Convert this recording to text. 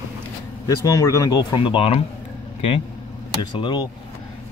This one we're gonna go from the bottom. Okay, there's a little